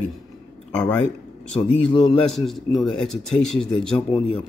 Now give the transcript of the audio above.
All right. So these little lessons, you know, the exhortations that jump on the